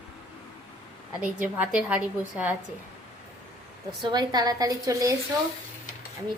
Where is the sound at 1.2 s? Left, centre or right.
Centre.